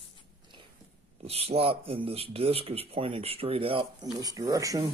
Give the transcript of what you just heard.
The slot in this disc is pointing straight out in this direction.